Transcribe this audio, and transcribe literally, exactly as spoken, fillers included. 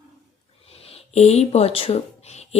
এই বছর।